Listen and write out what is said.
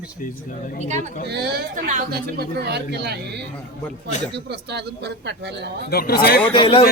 मी काय म्हणते, नुसतं नाव त्यांनी पत्रव्यवहार केला आहे. पॉझिटिव्ह प्रस्ताव अजून परत पाठवायला लावा. डॉक्टर साहेब.